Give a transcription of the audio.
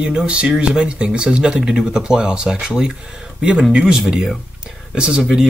No series of anything. This has nothing to do with the playoffs, actually. We have a news video. This is a video.